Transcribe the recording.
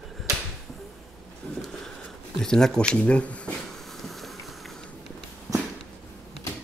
Esta es la cocina.